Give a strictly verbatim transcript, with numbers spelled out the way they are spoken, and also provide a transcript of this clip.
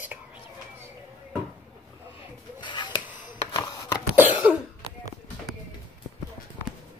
Store the rest.